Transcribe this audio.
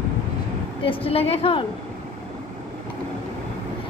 Tasty লাগে এখন।